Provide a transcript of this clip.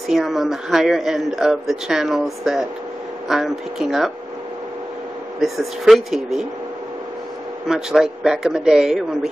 See, I'm on the higher end of the channels that I'm picking up. This is free TV, much like back in the day when we